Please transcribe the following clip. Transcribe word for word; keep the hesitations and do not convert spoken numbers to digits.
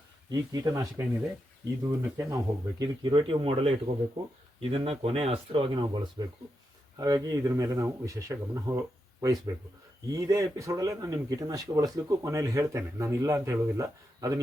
ಈ ಕೀಟನಾಶಕ ಏನಿದೆ ಇದನ್ನಕ್ಕೆ ನಾವು ಹೋಗಬೇಕು. ಇದು ಕ್ಯೂರೇಟಿವ್ ಮೋಡಲ್ಲೇ ಇಟ್ಕೋಬೇಕು. ಇದನ್ನು ಕೊನೆ ಅಸ್ತ್ರವಾಗಿ ನಾವು ಬಳಸಬೇಕು. ಹಾಗಾಗಿ ಇದ್ರ ಮೇಲೆ ನಾವು ವಿಶೇಷ ಗಮನ ಹೋ ವಹಿಸಬೇಕು. ಇದೇ ಎಪಿಸೋಡಲ್ಲೇ ನಾನು ನಿಮ್ಮ ಕೀಟನಾಶಕ ಬಳಸಲಿಕ್ಕೂ ಕೊನೆಯಲ್ಲಿ ಹೇಳ್ತೇನೆ, ನಾನು ಇಲ್ಲ ಅಂತ ಹೇಳೋದಿಲ್ಲ. ಅದನ್ನು.